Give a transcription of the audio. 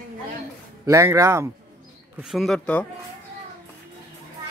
ল্যাংড়া আম, খুব সুন্দর তো।